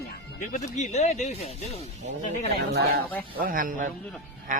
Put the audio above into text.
ดึงไปตะกี้เลย ดึงเถอะ ดึง โอ้ ดึงอะไร นั่นละ ว่างหันมาหา